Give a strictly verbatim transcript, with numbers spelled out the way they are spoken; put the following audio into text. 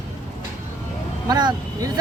మన నిరసన.